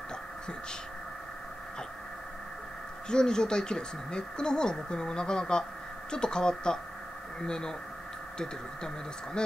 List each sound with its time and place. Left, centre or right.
3.1 s speech: centre